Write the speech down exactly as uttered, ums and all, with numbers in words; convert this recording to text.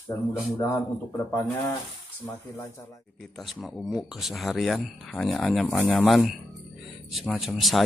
Dan mudah-mudahan untuk kedepannya semakin lancar lagi. Aktivitas Mak Umu keseharian hanya anyam-anyaman semacam sayur.